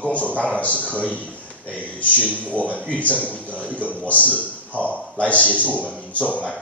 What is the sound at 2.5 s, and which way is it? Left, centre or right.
A man's voice, left.